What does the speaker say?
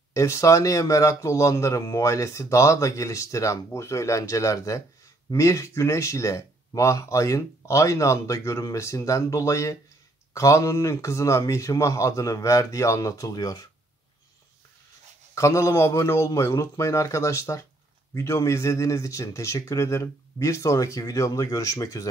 Efsaneye meraklı olanların muailesi daha da geliştiren bu söylencelerde Mihr Güneş ile Mah Ay'ın aynı anda görünmesinden dolayı Kanuni'nin kızına Mihrimah adını verdiği anlatılıyor. Kanalıma abone olmayı unutmayın arkadaşlar. Videomu izlediğiniz için teşekkür ederim. Bir sonraki videomda görüşmek üzere.